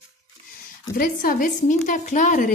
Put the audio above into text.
Vreți să aveți mintea clară.